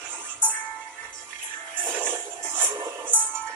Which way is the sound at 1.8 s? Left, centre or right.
Right.